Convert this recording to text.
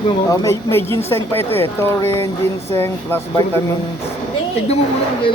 Oh, may ginseng pa ito eh. Taurine, ginseng, plus vitamins. Tignan mo muna kung kailan.